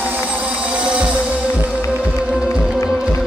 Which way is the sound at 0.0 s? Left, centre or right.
Right.